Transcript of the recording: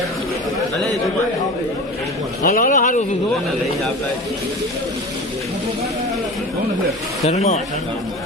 હાલો હાલો, સારું છું. ધર્મ.